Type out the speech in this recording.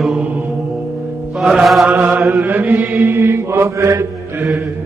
Farà il nemico a fette.